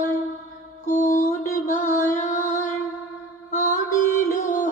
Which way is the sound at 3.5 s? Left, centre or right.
Left.